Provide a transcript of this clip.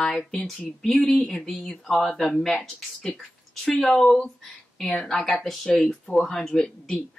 Fenty Beauty, and these are the Matchstix Trios, and I got the shade 400 Deep.